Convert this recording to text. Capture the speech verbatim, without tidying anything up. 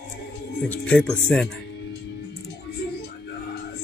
Thing's paper thin.